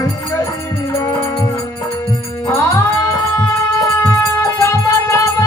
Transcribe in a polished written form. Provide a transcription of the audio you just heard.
अइला। आ जब जब।